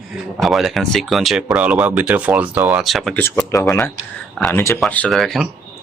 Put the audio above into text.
আবার দেখেন সিকোয়েন্সের পুরো অল ওভার ভিতরে ফলস দেওয়া আছে, আপনার কিছু করতে হবে না। আর নিচে পাশটা দেখেন।